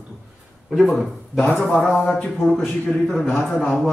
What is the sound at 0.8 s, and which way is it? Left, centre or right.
Speech, centre.